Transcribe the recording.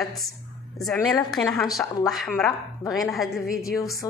زعما الا لقيناها ان شاء الله حمراء. بغينا هذا الفيديو يوصل.